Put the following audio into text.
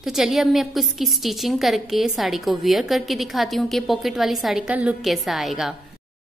तो चलिए अब मैं आपको इसकी स्टिचिंग करके साड़ी को वियर करके दिखाती हूँ कि पॉकेट वाली साड़ी का लुक कैसा आएगा।